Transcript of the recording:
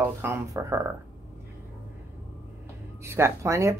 Home for her. She's got plenty of